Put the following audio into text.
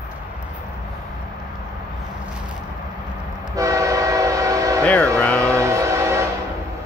There it runs.